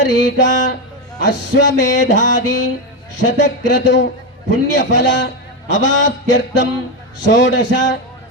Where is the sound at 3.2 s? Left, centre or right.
Left.